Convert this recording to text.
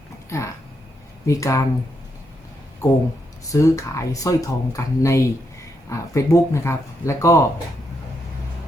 มีการ โกงซื้อขายสร้อยทองกันใน เฟซบุ๊กนะครับ และก็